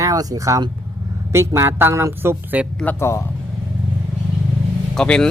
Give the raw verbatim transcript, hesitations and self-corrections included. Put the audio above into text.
วังสิงห์คำ ปิกมาตั้งน้ำซุปเสร็จแล้วก็ ก็เป็น